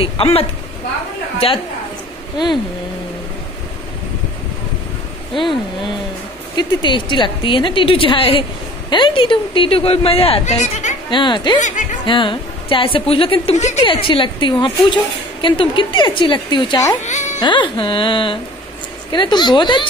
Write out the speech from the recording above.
अब मत जा। कितनी टेस्टी लगती है ना टीटू चाय, है ना टीटू? टीटू को भी मजा आता है। हाँ हाँ, चाय से पूछ लो कि तुम कितनी अच्छी लगती हो। हाँ पूछो कि तुम कितनी अच्छी लगती हो चाय। हाँ हाँ, कि ना तुम बहुत अच्छी।